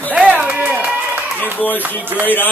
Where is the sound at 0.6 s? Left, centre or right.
Right.